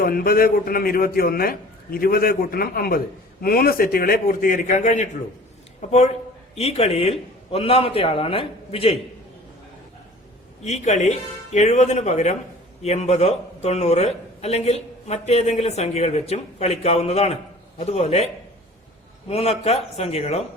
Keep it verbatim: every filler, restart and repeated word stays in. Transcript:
ഒൻപത് കൂട്ടണം ഇരുപത്തിയൊന്ന്, ഇരുപത് കൂട്ടണം അമ്പത്. മൂന്ന് സെറ്റുകളെ പൂർത്തീകരിക്കാൻ കഴിഞ്ഞിട്ടുള്ളൂ. അപ്പോൾ ഈ കളിയിൽ ഒന്നാമത്തെ ആളാണ് വിജയ്. ഈ കളി എഴുപതിനു പകരം എൺപതോ തൊണ്ണൂറ് അല്ലെങ്കിൽ മറ്റേതെങ്കിലും സംഖ്യകൾ വെച്ചും കളിക്കാവുന്നതാണ്. അതുപോലെ മൂന്നക്ക സംഖ്യകളും.